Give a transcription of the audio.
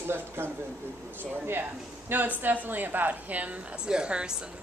Left kind of ambiguous. So I don't Yeah. No, it's definitely about him as a person.